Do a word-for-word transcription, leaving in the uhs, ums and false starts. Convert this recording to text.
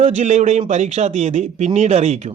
ഓരോ ജില്ലയുടെയും പരീക്ഷാ തീയതി പിന്നീട് അറിയിക്കും.